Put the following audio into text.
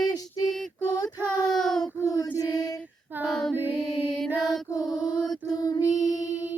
দেশটি কোথাও খুঁজে পাবে না কো তুমি।